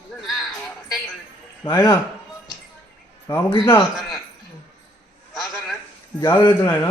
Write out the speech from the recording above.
నాయనా రామకృష్ణ, జాగ్రత్త నాయన.